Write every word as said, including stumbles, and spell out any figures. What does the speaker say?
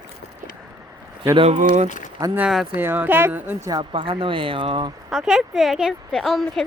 여러분 안녕하세요. 저는 은채 아빠 한호예요. 어, 게스트예요, 게스트. 어머, 죄송.